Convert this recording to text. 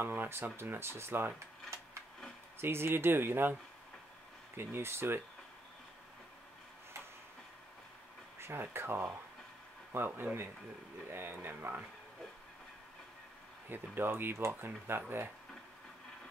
Like something that's just like, it's easy to do, you know? Getting used to it. Wish I had a car. Well, in the, never mind. Hear the doggy barking back there.